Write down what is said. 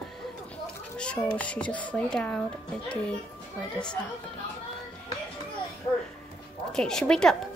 So she just lay down and think what is happening. Okay, she wake up.